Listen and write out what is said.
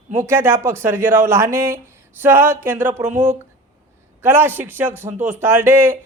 मुख्याध्यापक सर्जेराव लहाने, सह केंद्रप्रमुख कला शिक्षक संतोष तालडे.